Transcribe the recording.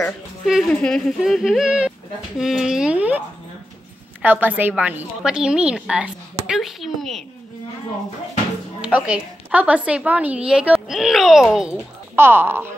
Help us save Bonnie. What do you mean, us? What do you mean? Okay. Help us save Bonnie, Diego. No! Aw.